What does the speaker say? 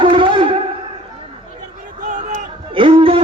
করবেন।